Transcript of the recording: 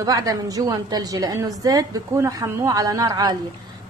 بعدها من جوا متلجة، لأنه الزيت بيكونوا حموه على نار عالية.